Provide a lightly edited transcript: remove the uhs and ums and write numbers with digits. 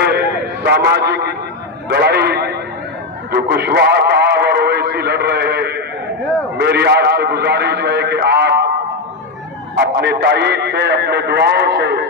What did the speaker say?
सामाजिक लड़ाई जो कुशवाहा साहब और ओवैसी लड़ रहे हैं, मेरी आपसे गुजारिश है कि आप अपने ताईद से, अपने दुआओं से।